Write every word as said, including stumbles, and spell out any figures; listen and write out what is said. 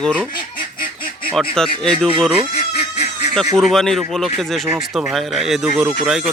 গরু, অর্থাৎ এদু গরু। তা কুরবানির উপলক্ষে যে সমস্ত ভাইয়েরা এদু গরু ক্রয়।